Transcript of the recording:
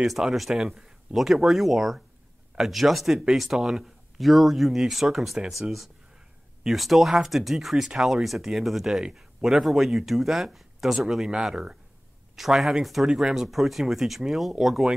Is to understand, look at where you are, adjust it based on your unique circumstances. You still have to decrease calories at the end of the day. Whatever way you do that doesn't really matter. Try having 30 grams of protein with each meal or going